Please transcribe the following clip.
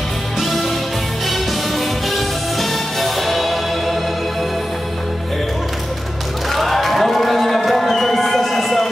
No kochani, naprawdę to jest coś niesamowitego.